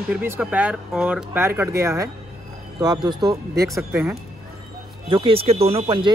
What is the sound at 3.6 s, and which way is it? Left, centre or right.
Speech, centre.